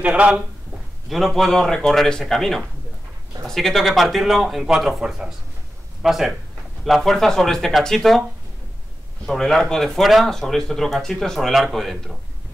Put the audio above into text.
Integral, yo no puedo recorrer ese camino. Así que tengo que partirlo en cuatro fuerzas. Va a ser la fuerza sobre este cachito, sobre el arco de fuera, sobre este otro cachito y sobre el arco de dentro.